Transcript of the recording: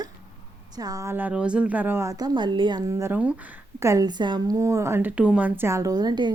చాలా రోజుల తర్వాత మళ్ళీ అందరం కలిసాము. అంటే 2 మంత్స్, చాలా రోజులు అంటే.